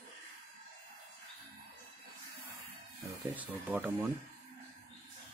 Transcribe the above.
Okay, so bottom one.